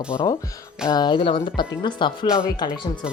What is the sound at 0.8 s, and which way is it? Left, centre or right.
Speech, left.